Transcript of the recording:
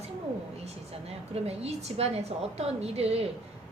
생모이시잖아요. 그러면 이 집안에서 어떤 일을